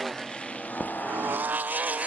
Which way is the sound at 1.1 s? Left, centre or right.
Right.